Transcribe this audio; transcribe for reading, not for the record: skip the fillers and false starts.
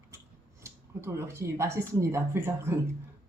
그래도 역시 맛있습니다. 불닭은.